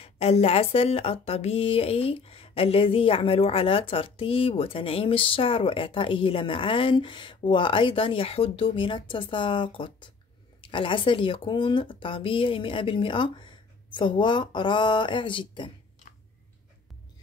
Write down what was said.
العسل الطبيعي الذي يعمل على ترطيب وتنعيم الشعر وإعطائه لمعان، وأيضا يحد من التساقط. العسل يكون طبيعي 100%، فهو رائع جدا.